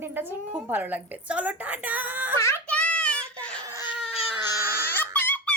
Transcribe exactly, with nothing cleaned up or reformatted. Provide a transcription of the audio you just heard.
আছে, খুব ভালো লাগবে। চলো, টাটা।